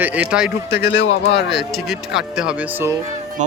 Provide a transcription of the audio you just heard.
এটাই ঢুকতে গেলেও আবার টিকিট কাটতে হবে। সো।